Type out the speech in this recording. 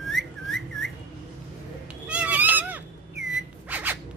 (no speech)